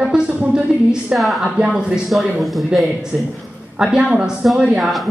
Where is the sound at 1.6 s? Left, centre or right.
Centre.